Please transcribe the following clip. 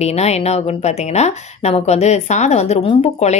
அப்படின்னா என்ன ஆகும்னு பார்த்தீங்கன்னா, நமக்கு வந்து சாதம் வந்து ரொம்ப கொழைய.